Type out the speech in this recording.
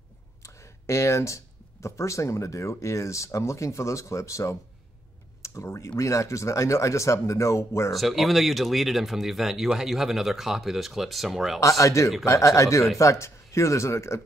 And the first thing I'm going to do is I'm looking for those clips. So little reenactors event. I know I just happen to know where. So even though you deleted them from the event, you have another copy of those clips somewhere else. I do. I do. In fact, here there's a